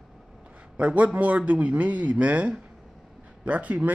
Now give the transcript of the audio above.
Like, what more do we need, man? Y'all keep making.